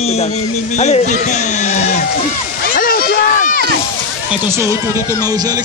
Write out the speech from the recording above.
Le meilleur départ. Allez Antoine! Attention, autour de Thomas Augel.